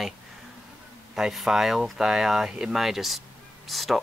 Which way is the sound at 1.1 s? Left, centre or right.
Centre.